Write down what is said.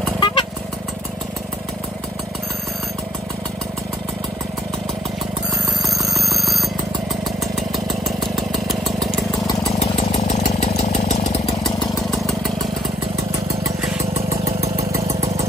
(no speech)